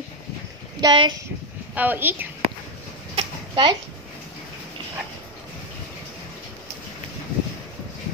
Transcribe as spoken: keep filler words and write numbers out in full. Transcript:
Guys, I'll eat. Guys.